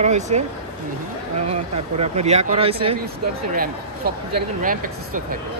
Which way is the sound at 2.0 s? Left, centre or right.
Centre.